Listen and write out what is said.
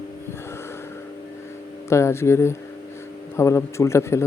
তাই আজকের ভাবলাম চুলটা ফেলে।